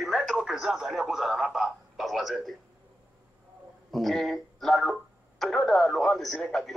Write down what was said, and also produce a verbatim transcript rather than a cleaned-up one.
Périmètre oyo président azali akozala na bavoisin te. Ke na période ya Laurent Désiré Kabila.